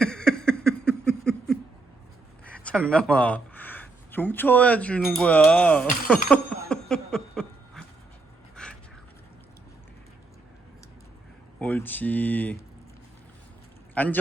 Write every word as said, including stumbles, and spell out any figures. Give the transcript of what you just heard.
장남아, 종 쳐야 주는 거야. 옳지. 앉아.